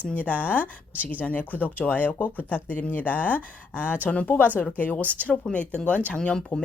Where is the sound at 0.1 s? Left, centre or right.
Left.